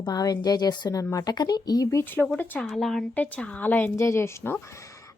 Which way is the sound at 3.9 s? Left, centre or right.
Left.